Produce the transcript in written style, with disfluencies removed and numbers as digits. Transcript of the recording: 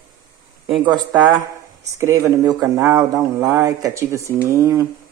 Quem gostar, inscreva no meu canal, dá um like, ative o sininho.